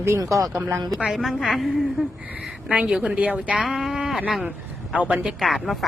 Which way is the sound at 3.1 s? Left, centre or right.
Right.